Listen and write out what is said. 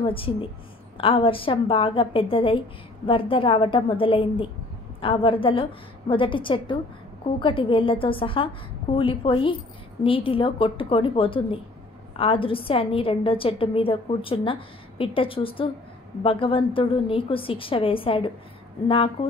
వచ్చింది. ఆ వర్షం బాగా పెద్దదై వరద రావటం మొదలైంది. ఆ వరదలో మొదటి చెట్టు కూకటి వేళ్లతో సహా కూలిపోయి నీటిలో కొట్టుకొని పోతుంది. ఆ దృశ్యాన్ని రెండో చెట్టు మీద కూర్చున్న పిట్ట చూస్తూ, భగవంతుడు నీకు శిక్ష వేశాడు, నాకు.